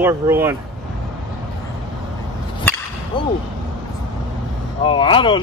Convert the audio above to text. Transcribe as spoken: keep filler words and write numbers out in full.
Four for one. Oh. Oh, I don't.